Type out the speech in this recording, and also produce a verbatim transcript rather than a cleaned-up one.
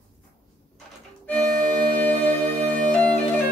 (no speech)